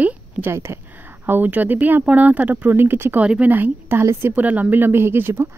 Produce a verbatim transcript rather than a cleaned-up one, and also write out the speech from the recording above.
ଯାଇଥାଏ। ଆଉ ଯଦି ବି ଆପଣ ତା'ର ପ୍ରୁନିଂ କିଛି କରିବେ ନାହିଁ, ତାହେଲେ ସେ ପୁରା ଲମ୍ବି ଲମ୍ବି ହେଇକି ଯିବ।